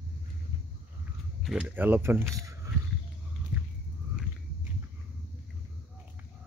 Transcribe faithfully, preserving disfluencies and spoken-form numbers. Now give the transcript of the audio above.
Look at the elephants.